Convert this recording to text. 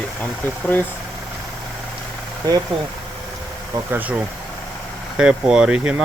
Антифриз Хепу покажу. Хепу оригінал.